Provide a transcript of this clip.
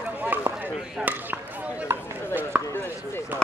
So like doing it six.